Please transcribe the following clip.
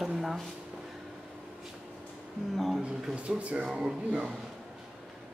No. To jest rekonstrukcja, ja mam oryginał.